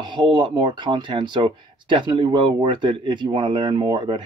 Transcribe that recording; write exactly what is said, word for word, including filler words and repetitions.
A whole lot more content, so it's definitely well worth it if you want to learn more about.